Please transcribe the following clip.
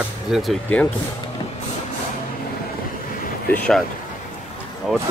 280. Fechado. A outra.